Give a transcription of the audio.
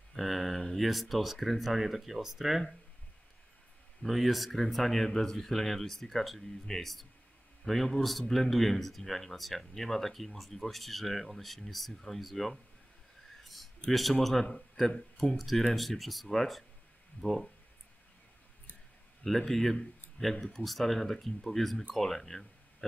Jest to skręcanie takie ostre. No i jest skręcanie bez wychylenia joysticka, czyli w miejscu. No i on po prostu blenduje między tymi animacjami. Nie ma takiej możliwości, że one się nie synchronizują. Tu jeszcze można te punkty ręcznie przesuwać, bo lepiej je jakby poustawiać na takim, powiedzmy, kole, nie?